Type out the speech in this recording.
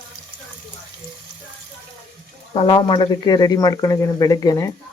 ಪಲಾವ್ ಮಾಡೋದಕ್ಕೆ ರೆಡಿ ಮಾಡ್ಕೊಂಡಿದ್ದೀನಿ ಬೆಳಗ್ಗೆನೆ.